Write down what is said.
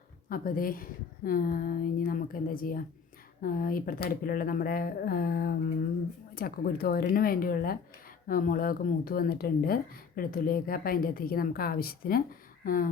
അപ്പോൾ ഇതേ ഇനി നമുക്ക് എന്താ ചെയ്യുക, ഇപ്പുറത്തെ അടുപ്പിലുള്ള നമ്മുടെ ചക്കക്കുരു തോരന് വേണ്ടിയുള്ള മുളകൊക്കെ മൂത്ത് വന്നിട്ടുണ്ട്, വെളുത്തുള്ളിയൊക്കെ. അപ്പോൾ അതിന്റെ അകത്തേക്ക് നമുക്ക് ആവശ്യത്തിന്.